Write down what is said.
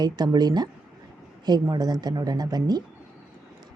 ತಂಬುಳಿನ ಹೇಗೆ ಮಾಡೋದಂತ ನೋಡೋಣ ಬನ್ನಿ.